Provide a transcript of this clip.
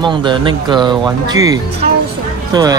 梦的那个玩具。超人。对。